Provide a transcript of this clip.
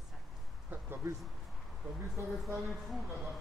T'ho visto che stavi in fuga.